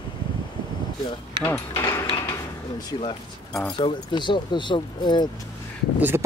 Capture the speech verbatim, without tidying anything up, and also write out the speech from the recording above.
Yeah. Oh. And then she left. Ah. So there's a, there's a, uh, there's the.